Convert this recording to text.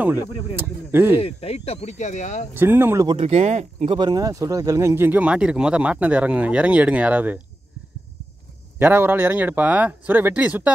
முள்ளு. ஏய், டைட்டா பிடிக்காதயா. சின்ன முள்ளு போட்டிருக்கேன். இங்கே பாருங்க, சொல்கிறத கேளுங்க. இங்கே எங்கேயோ மாட்டிருக்கு. மொதல் மாட்டினதை இறங்குங்க, இறங்கி எடுங்க. யாராவது ஒரு ஆள் இறங்கி எடுப்பா. சுரே வெற்றி சுத்தா.